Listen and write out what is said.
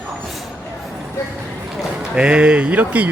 에이, 이렇게.